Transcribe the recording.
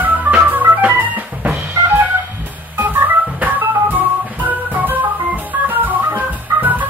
(no speech)